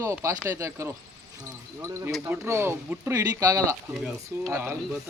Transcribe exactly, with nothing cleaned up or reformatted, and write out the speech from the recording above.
Fast ಐತೆ ಕರು. ನೀವು ಬಿಟ್ರು ಬಿಟ್ರು ಹಿಡಿಯಕ್ಕಾಗಲ್ಲ. ಈಗ ಹಸು ಹಾಲು.